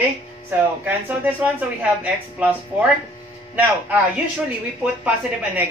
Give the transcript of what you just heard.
So cancel this one. So we have x plus 4. Now, usually we put positive and negative.